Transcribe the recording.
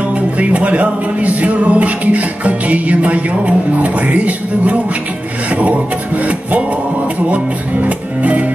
Елкой валялись зверушки, какие на елку повесят игрушки. Вот, вот, вот.